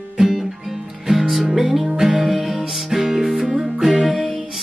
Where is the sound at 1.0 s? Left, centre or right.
Centre.